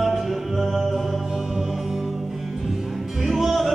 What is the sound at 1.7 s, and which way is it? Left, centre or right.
Music, centre.